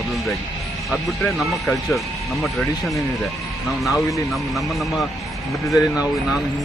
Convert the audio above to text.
ಮೊದಲನೇದಾಗಿ. ಅದು ಬಿಟ್ಟರೆ ನಮ್ಮ ಕಲ್ಚರ್, ನಮ್ಮ ಟ್ರೆಡಿಷನ್ ಏನಿದೆ, ನಾವು ಇಲ್ಲಿ ನಮ್ಮ ನಮ್ಮ ನಮ್ಮ ಮಧ್ಯದಲ್ಲಿ ನಾನು.